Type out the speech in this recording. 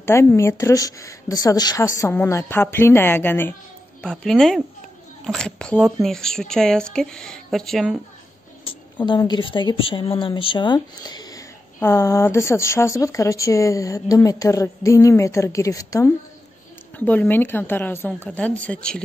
Метрш 260 сомона, паплина ягане. Паплина хе плотный хушрӯчае аст, ки короче одами гирифтагӣ пушаймон намешавад. 260 буд, короче, 2 метр, 2,5 метр гирифтам. Более-менее камтар арзон карда, 240.